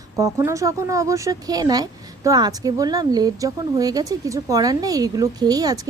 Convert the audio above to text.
কখনো সখনো অবশ্য খেয়ে নেয়। তো আজকে বললাম লেট যখন হয়ে গেছে কিছু করার নেই, এগুলো খেয়েই আজকে।